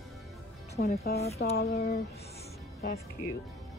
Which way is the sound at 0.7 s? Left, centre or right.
Left.